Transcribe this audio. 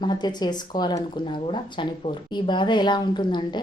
ఆత్మహత్య చేసుకోవాలనుకున్నా కూడా చనిపోరు. ఈ బాధ ఎలా ఉంటుందంటే,